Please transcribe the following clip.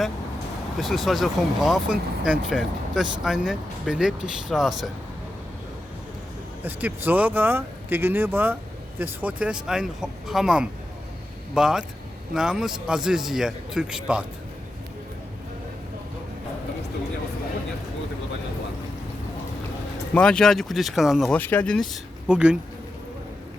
Beziehungsweise vom Hafen entfernt. Das ist eine belebte Straße. Es gibt sogar gegenüber des Hotels ein Hammam Bad namens Aziziye Türkisch Bad. Потому что у меня у самого нет какого-то глобального плана. Maceracı Kulesi kanalına hoş geldiniz. Bugün